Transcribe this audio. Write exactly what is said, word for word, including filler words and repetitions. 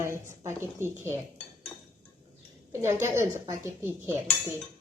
สปาเกตตีแขก เป็นหยังจั่งเอิ้นสปาเกตตีแขกติ